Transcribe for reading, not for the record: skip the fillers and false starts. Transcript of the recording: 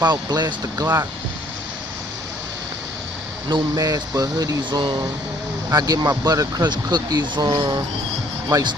Out, blast the Glock. No mask but hoodies on. I get my Buttercrunch cookies on. Might